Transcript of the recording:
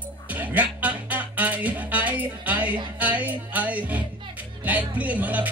I. Like plane man.